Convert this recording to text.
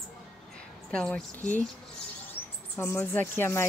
Então aqui, vamos aqui a mais.